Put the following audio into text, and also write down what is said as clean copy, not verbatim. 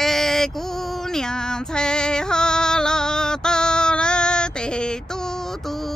姑娘才好了到了得嘟嘟。